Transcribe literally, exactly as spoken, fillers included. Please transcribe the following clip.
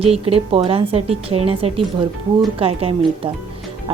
म्हणजे इकडे पोरांसाठी खेळण्यासाठी भरपूर काय काय मिळतं.